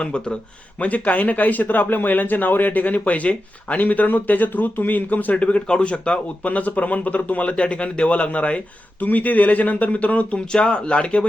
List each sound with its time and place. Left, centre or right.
0.0 s a man's voice: left